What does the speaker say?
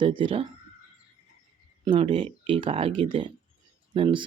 ಇದ್ದೀರಾ ನೋಡಿ, ಈಗ ಆಗಿದೆ. ನಾನು.